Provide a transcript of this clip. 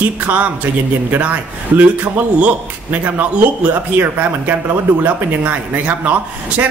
Keep calm ใจเย็นๆก็ได้ หรือคำว่า look นะครับเนาะ look หรือ appear แปลเหมือนกันแปลว่าดูแล้วเป็นยังไงนะครับเนาะเช่น